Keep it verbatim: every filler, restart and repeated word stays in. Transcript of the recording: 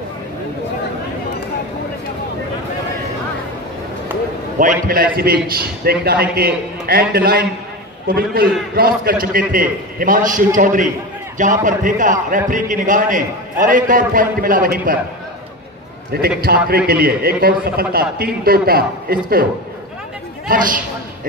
Point मिला इसी बीच। देखना है कि एंड लाइन को बिल्कुल क्रॉस कर चुके थे हिमांशु चौधरी, जहां पर फेंका रेफरी की निगाह ने और एक और पॉइंट मिला वहीं पर ऋतिक ठाकरे के लिए। एक और सफलता, तीन दो का इसको हर्ष।